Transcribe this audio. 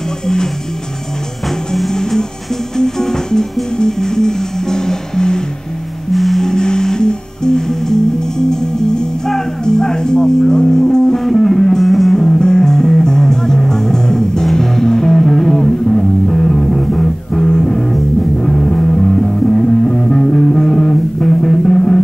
(no speech)